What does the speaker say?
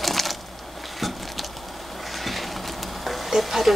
대파를.